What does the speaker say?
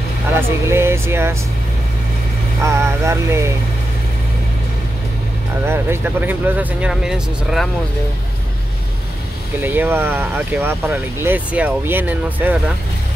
A las iglesias, a darle, a dar. Ahí está, por ejemplo, esa señora, miren sus ramos de que le lleva a que va para la iglesia o viene, no sé, ¿verdad?